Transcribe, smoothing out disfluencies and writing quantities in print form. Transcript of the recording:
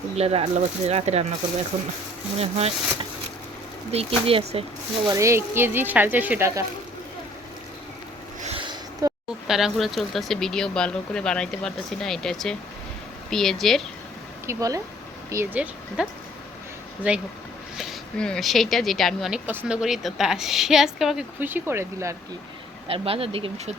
ওগুলো আল্লাহ বছরে রাতে রান্না করবো। এখন মনে হয় 2 কেজি আছে। বাবা রে, কেজি 450 টাকা। তো খুব তাড়াহুড়ো চলতেছে, ভিডিও ভালো করে বানাইতে পারতেছি না। এটা হচ্ছে পেঁয়াজের, কি বলে, পেঁয়াজের দাঁত, যাই হোক, সেইটা যেটা আমি অনেক পছন্দ করি। তো তা সে আজকে আমাকে খুশি করে দিল আর কি। তার বাজার দেখে আমি সত্যি।